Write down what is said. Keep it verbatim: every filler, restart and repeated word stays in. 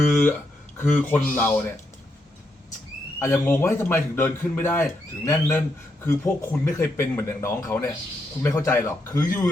คือคือคนเราเนี่ย อาจจะงงว่าเฮ้ยทำไมถึงเดินขึ้นไม่ได้ถึงแน่นแน่นคือพวกคุณไม่เคยเป็นเหมือนอย่างน้องเขาเนี่ย คุณไม่เข้าใจหรอกคืออยู่